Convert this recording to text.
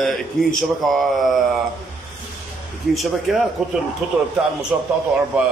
اتنين شبكة، اتنين شبكة. القطر بتاع الماسورة بتاعته.